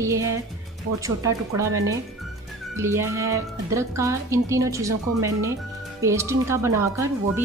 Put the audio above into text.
लिए है और छोटा टुकड़ा मैंने लिया है अदरक का। इन तीनों चीज़ों को मैंने पेस्ट इनका बनाकर वो भी।